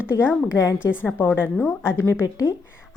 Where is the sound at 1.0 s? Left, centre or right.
Left.